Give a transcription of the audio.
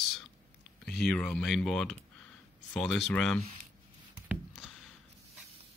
Hero mainboard for this RAM.